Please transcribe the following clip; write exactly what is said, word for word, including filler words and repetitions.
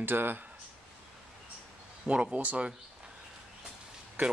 And uh, what I've also got